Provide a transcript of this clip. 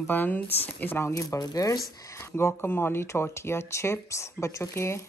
बंस, इस बनाऊंगी burgers, गुआकामोली tortilla chips बच्चों के।